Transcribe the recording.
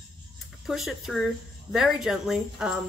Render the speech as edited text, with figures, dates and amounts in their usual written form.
Push it through very gently.